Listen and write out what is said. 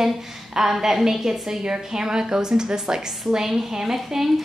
That make it so your camera goes into this like sling hammock thing.